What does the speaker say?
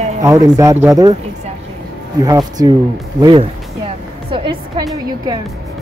Out in bad weather, you have to layer. Yeah. So it's kind of you can.